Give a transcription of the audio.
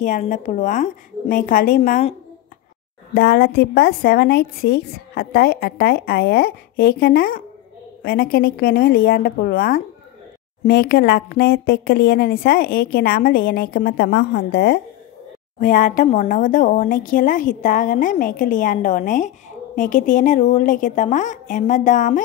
කියන්න පුළුවන්. මේ කලින් මං දාලා තිබ්බා 786 7 8 අය. ඒක නම් වෙන කෙනෙක් වෙනුවෙන් ලියන්න පුළුවන්. මේක ලග්නයත් එක්ක ලියන නිසා ඒ කෙනාම ලියන එකම තමයි හොඳ. ඔයාට මොනවද ඕනේ කියලා හිතාගෙන මේක ලියන්න ඕනේ. මේකේ තියෙන රූල් එකේ තමා හැමදාම.